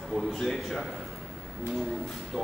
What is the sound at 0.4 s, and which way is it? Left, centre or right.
Speech, centre.